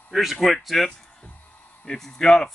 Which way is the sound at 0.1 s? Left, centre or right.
Centre.